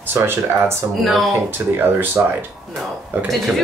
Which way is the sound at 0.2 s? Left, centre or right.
Right.